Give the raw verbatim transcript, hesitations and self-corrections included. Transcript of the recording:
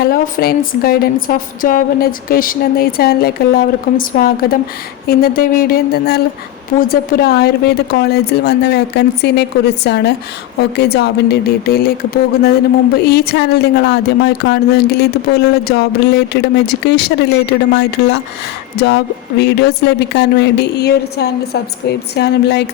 Hello friends, Guidance of Job and Education എന്ന ഈ ചാനലിലേക്ക് എല്ലാവർക്കും സ്വാഗതം. ഇന്നത്തെ വീഡിയോ എന്തെന്നാൽ പൂജപ്പുര ആയുർവേദ കോളേജിൽ വന്ന വേക്കൻസിനെ കുറിച്ചാണ്. ഓക്കെ, ജോബിന്റെ ഡീറ്റെയിലേക്ക് പോകുന്നതിന് മുമ്പ് ഈ ചാനൽ നിങ്ങൾ ആദ്യമായി കാണുന്നതെങ്കിൽ ഇതുപോലുള്ള ജോബ് റിലേറ്റഡും എഡ്യൂക്കേഷൻ റിലേറ്റഡുമായിട്ടുള്ള ജോബ് വീഡിയോസ് ലഭിക്കാൻ വേണ്ടി ഈ ഒരു ചാനൽ സബ്സ്ക്രൈബ് ചെയ്യാനും ലൈക്ക്.